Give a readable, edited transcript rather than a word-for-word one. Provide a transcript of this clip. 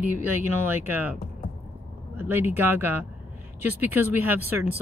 Like, you know, like Lady Gaga. Just because we have certain